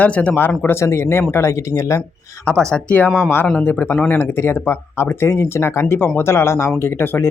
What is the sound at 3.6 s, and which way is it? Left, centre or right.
Speech, left.